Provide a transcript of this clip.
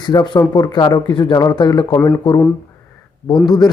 Syrup সম্পর্কে আরও কিছু জানার থাকলে কমেন্ট করুন, বন্ধুদের।